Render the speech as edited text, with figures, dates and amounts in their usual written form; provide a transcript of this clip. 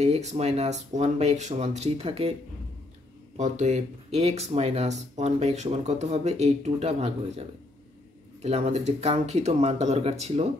X minus 1 by x সমান 3 থাকে, অতএব x minus 1 by x সমান কত হবে? এই টুটা ভাগ হয়ে যাবে। তাহলে আমাদের যে কাঙ্ক্ষিত মানটা দরকার ছিল।